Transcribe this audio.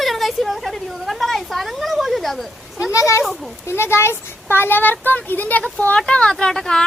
Guys ഈ വെള്ളച്ചാട്ടം ഇരിക്കുന്നത് കണ്ടോ ഗൈസ്, അനങ്ങൾ പോലും ഇല്ല അത്. പിന്നെ ഗൈസ്, പലവർക്കും ഇതിന്റെയൊക്കെ ഫോട്ടോ മാത്രമായിട്ട്.